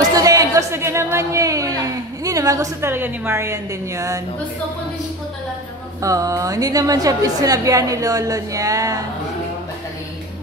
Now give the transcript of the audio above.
Gusto din naman niya eh. Hindi naman, gusto talaga ni Marian din yun. Gusto ko din po talaga. Oo, hindi naman siya sinabihan ni lolo niya.